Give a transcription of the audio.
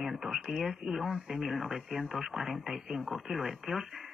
510 y 11.945 kilohercios.